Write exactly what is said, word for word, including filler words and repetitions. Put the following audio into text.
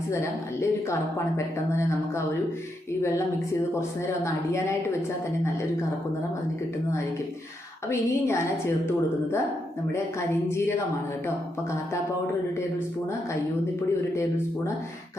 തരാം. നല്ലൊരു കറുപ്പാണ്. പെട്ടെന്ന് തന്നെ നമുക്ക് ആ ഒരു ഈ വെള്ളം മിക്സ് ചെയ്ത് കുറച്ച് നേരം ഒന്ന് അടിയാനായിട്ട് വെച്ചാൽ തന്നെ നല്ലൊരു കറുപ്പ് നിറം അതിന് കിട്ടുന്നതായിരിക്കും. അപ്പോൾ ഇനിയും ഞാൻ ചേർത്ത് കൊടുക്കുന്നത് നമ്മുടെ കരിഞ്ജീരകമാണ് കേട്ടോ. അപ്പോൾ കാത്താ പൗഡർ ഒരു ടേബിൾ സ്പൂണ്, കയ്യൂന്നിപ്പൊടി ഒരു ടേബിൾ സ്പൂണ്.